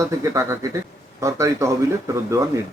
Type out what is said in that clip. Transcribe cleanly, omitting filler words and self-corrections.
থেকে টাকা কেটে সরকারি তহবিলে ফেরত দেওয়ার নির্দেশ।